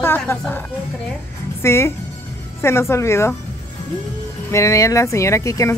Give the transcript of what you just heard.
Oiga, no se lo puedo creer. Sí, se nos olvidó. Miren, ella es la señora aquí que nos